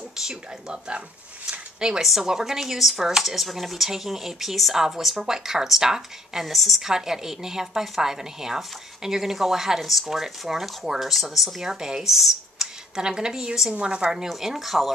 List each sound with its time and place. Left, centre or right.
0.2 s a woman's voice: centre
1.5 s a sound: centre
2.0 s a woman's voice: centre